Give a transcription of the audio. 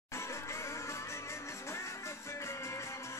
There ain't nothing in this world for free.